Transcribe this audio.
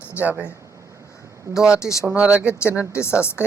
যাবে। দোয়াটি শোনার আগে চ্যানেলটি সাবস্ক্রাইব।